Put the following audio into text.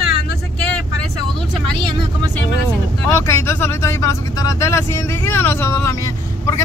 No sé qué, parece, o Dulce María, no sé cómo se llama la suscriptora. Ok, entonces saluditos ahí para la suscriptora de la Cindy y de nosotros también. Porque